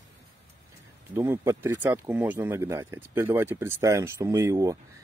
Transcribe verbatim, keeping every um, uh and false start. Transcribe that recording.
Думаю, под тридцатку можно нагнать. А теперь давайте представим, что мы его